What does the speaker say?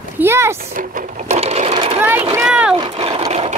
Yes! Right now!